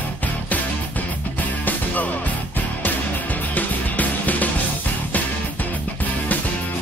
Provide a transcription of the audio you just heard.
(no speech)